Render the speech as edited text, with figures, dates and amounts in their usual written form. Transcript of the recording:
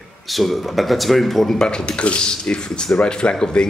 So, but that's a very important battle because if it's the right flank of the